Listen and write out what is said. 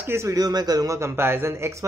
की इस वीडियो में करूंगा कंपैरिजन X1